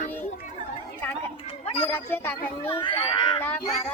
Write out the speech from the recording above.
मिराच्या काकांनी 12.